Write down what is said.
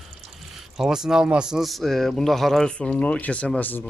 Havasını almazsınız. Bunda hararet sorununu kesemezsiniz.